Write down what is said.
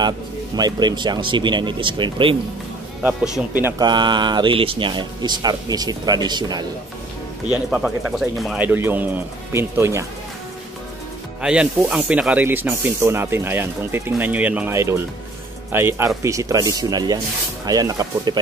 At may frame siyang CB98 screen frame. Tapos yung pinaka-release niya is RPC traditional. Ayan, ipapakita ko sa inyo mga idol yung pinto niya. Ayan po ang pinaka-release ng pinto natin. Ayan, kung titingnan nyo yan mga idol, ay RPC traditional yan. Ayan, naka 45.